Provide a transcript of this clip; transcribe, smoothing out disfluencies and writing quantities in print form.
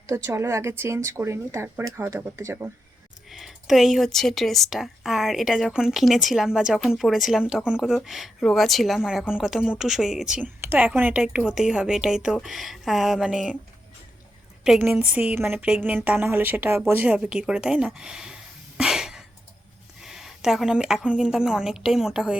তো চলো আগে চেঞ্জ করে নিই, তারপরে খাওয়া দাওয়া করতে যাব। তো এই হচ্ছে ড্রেসটা। আর এটা যখন কিনেছিলাম বা যখন পরেছিলাম তখন কত রোগা ছিলাম, আর এখন কত মুটুস হয়ে গেছি। তো এখন এটা একটু হতেই হবে, এটাই তো মানে প্রেগনেন্সি, মানে প্রেগনেন্ট তা না হলে সেটা বোঝা যাবে কী করে, তাই না? তো এখন কিন্তু আমি অনেকটাই মোটা হয়ে।